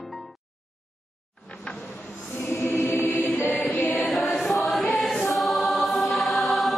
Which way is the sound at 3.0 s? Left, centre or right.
Left.